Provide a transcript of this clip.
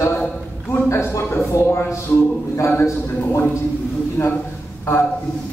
Good export performance, so regardless of the commodity you're looking at,